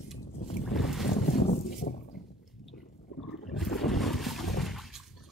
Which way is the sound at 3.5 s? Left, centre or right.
Centre.